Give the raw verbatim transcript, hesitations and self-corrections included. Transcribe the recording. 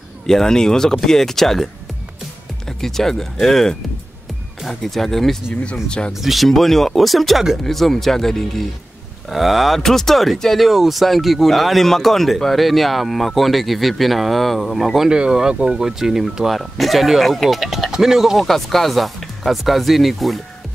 Ya nani? Unaweza kupiga ya Kichaga? Kichaga? Eh. Akichaga mimi sijui, mimi sio Mchaga. Sijui shimboni wa wewe si Mchaga? Mimi sio Mchaga dingi. Ah, true story. Chalio Usangi kule. Ah, ni Makonde. Pareni ya Makonde kivipi na oh, Makonde wako huko chini Mtwara. Michalio huko. Mimi ni huko kwa kaskaza, kaskazini kule.